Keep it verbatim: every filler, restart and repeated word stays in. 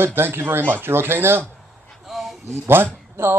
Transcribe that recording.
Thank you very much. You're okay now? No. What? No.